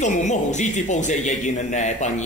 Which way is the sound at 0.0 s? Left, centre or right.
Left.